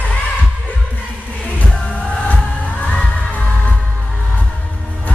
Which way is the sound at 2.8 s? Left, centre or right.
Left.